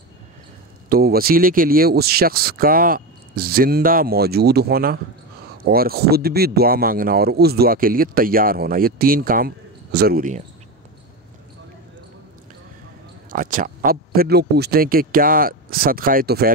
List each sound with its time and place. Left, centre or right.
0.8 s speech: right
13.3 s speech: right